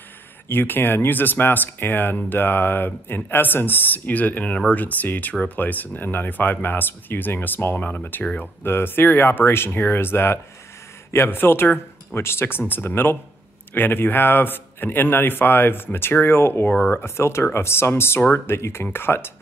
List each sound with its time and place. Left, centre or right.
0.5 s a man's voice: left
16.6 s speech: left
17.0 s a man's voice: left